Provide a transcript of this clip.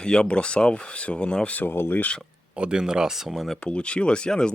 Я бросав всього-навсього лише один раз у мене вийшло. Я не